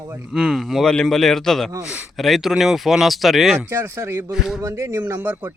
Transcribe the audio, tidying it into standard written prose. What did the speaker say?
Mobile ನಿಂಬಲ್ಲೇ ಇರ್ತದ. ರೈತರು ನೀವು ಫೋನ್ ಹಚ್ತಾರಿ? ಹಚ್ಚಾರ ಸರ್, ಇಬ್ರು ಮೂರು ಮಂದಿ. ನಿಮ್ಮ ನಂಬರ್ ಕೊಟ್ಟು.